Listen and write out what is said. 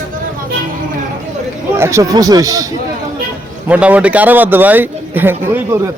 125 মোটামুটি। কারো বাদ ভাই?